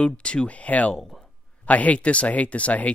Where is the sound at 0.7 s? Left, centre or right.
Left.